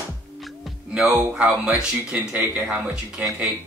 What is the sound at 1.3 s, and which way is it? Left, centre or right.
Speech, centre.